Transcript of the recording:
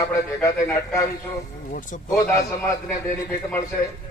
આપણે ભેગા થઈને અટકાવીશું તો જ આ સમાજને બેનિફિટ મળશે.